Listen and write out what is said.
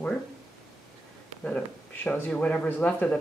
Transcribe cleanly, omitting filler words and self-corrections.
That it shows you whatever's left of the